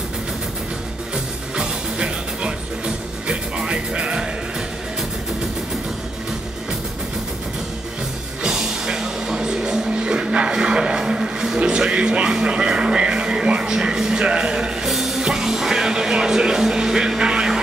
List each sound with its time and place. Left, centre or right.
1.1 s music: centre
8.4 s music: centre
14.9 s music: centre